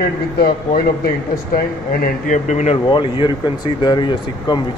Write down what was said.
With the coil of the intestine and anti-abdominal wall. Here you can see there is a cecum which